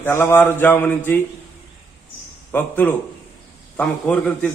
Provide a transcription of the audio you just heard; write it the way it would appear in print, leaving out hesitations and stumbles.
తెల్లవారుజాము నుంచి భక్తులు తమ కోరికలు.